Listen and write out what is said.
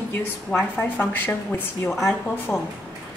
Use Wi-Fi function with your Apple phone.